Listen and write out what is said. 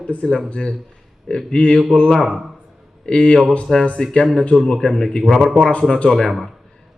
করতেছিলাম যে বিয়ে করলাম, এই অবস্থায় আছি, কেমনে চলবো, কেমনে কি করবো, আবার পড়াশোনা চলে আমার।